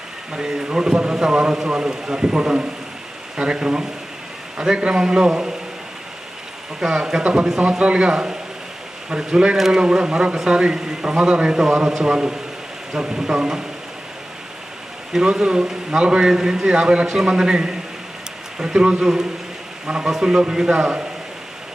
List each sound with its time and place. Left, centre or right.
0.3 s a man's voice: centre
6.8 s a man's voice: centre
15.1 s a man's voice: centre